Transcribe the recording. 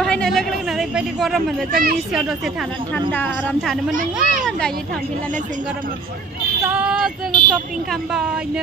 हायनाय लोगो लोगोनो ओरैबायदि गरम मोनबाय जों एसियाव दसे थानानै थान्दा आराम थानो मोन्दोंमोन। दायो थांफिनलायनायसिम गरम। जोङो शपिं खालामबाय।